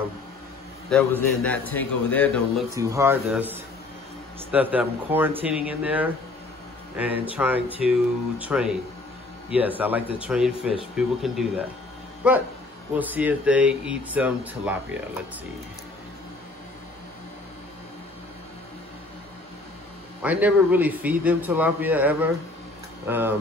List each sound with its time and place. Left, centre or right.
0.8 s speech: centre
2.7 s a man's voice: centre
20.2 s a man's voice: centre